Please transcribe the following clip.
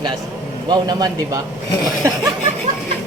Glass. Wow naman, di ba?